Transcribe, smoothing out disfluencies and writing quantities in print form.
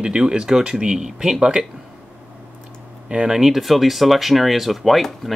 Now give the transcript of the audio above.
To do is go to the paint bucket, and I need to fill these selection areas with white, and I